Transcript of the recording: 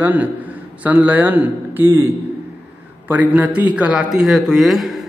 संलयन की परिणति कहलाती है? तो ये।